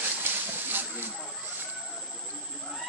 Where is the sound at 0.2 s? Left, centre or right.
Right.